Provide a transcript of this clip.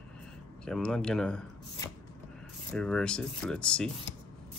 Okay, I'm not gonna reverse it. Let's see.